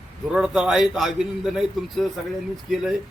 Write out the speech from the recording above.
धुरळा तर आहेत, अभिनंदन आहे तुमचं, सगळ्यांनीच केलंय.